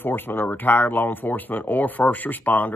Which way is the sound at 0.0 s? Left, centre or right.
Left.